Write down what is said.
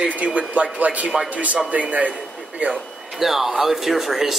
Safety with like he might do something that, you know. No, I would fear for his